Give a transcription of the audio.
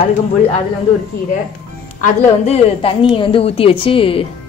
அருகம்புல், அதில் வந்து ஒரு கீரை, அதில் வந்து தண்ணியை வந்து ஊற்றி வச்சு.